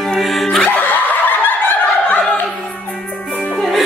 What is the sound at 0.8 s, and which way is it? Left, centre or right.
Snicker, left.